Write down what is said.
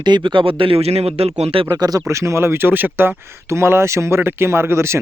कोणत्याही पिकाबद्दल, योजनेबद्दल कोणत्याही प्रकारचा प्रश्न मला विचारू शकता. तुम्हाला 100% मार्गदर्शन.